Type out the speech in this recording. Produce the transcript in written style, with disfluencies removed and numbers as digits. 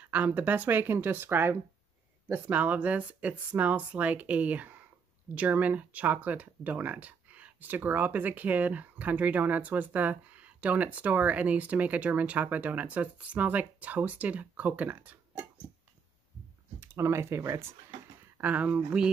The best way I can describe the smell of this, it smells like a German chocolate donut. I used to grow up as a kid. Country Donuts was the donut store, and they used to make a German chocolate donut. So it smells like toasted coconut. One of my favorites. We